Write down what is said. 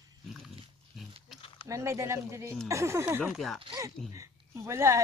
Man may danam diri. Lumpia. Bulad.